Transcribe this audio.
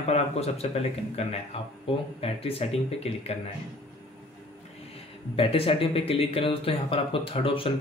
पर आपको सबसे पहले क्या करना है, आपको बैटरी सेटिंग पे क्लिक करना है। बैटरी सेटिंग पे क्लिक करना है दोस्तों, यहाँ पर आपको थर्ड ऑप्शन।